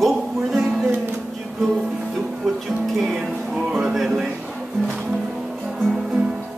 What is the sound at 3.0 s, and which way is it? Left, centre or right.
Music, centre.